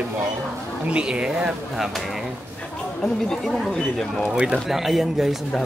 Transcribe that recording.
Mo? Ang liit, dami. Ilan ba binili mo? Wait lang. Ayan guys, ang dami.